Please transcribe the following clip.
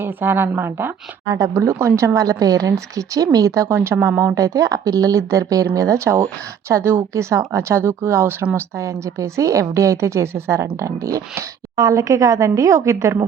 చేశారనమాట. ఆ డబ్బులు కొంచెం వాళ్ళ పేరెంట్స్కి ఇచ్చి మిగతా కొంచెం అమౌంట్ అయితే ఆ పిల్లలు ఇద్దరి పేరు మీద చదువుకు అవసరం వస్తాయని చెప్పేసి ఎఫ్డి అయితే చేసేసారంటండి. వాళ్ళకే కాదండి, ఒక ఇద్దరు.